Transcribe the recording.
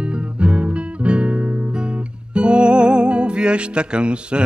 Ouve esta canção.